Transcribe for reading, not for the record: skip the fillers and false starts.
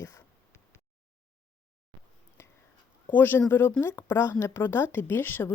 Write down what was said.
Кожен виробник прагне продати більше.